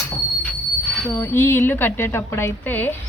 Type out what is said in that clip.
so ఈ ఇల్లు కట్టేటప్పుడు అయితే